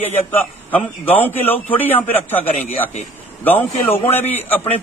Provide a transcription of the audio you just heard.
जाता। हम गांव के लोग थोड़ी यहाँ पे रक्षा करेंगे आके। गांव के लोगों ने भी अपने।